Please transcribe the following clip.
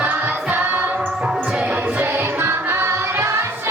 माझा. जय जय महाराष्ट्र.